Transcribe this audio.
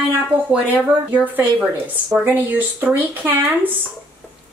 Pineapple, whatever your favorite is. We're going to use 3 cans.